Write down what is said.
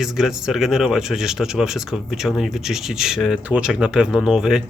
Zregenerować, przecież to trzeba wszystko wyciągnąć, wyczyścić, tłoczek na pewno nowy.